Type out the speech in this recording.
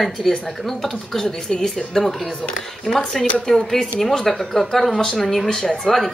Интересно. Ну, потом покажу, если домой привезу. И Макс все никак его привезти не может, так как Карлу машина не вмещается. Ладненько.